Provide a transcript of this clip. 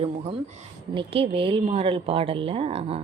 திருமுகம். இன்றைக்கி வேல்மாறல் பாடலில்.